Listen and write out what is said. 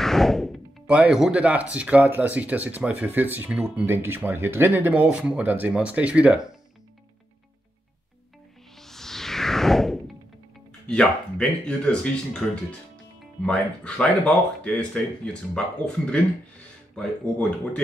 Bei 180 Grad lasse ich das jetzt mal für 40 Minuten, denke ich mal, hier drin in dem Ofen und dann sehen wir uns gleich wieder. Ja, wenn ihr das riechen könntet. Mein Schweinebauch, der ist da hinten jetzt im Backofen drin, bei Ober- und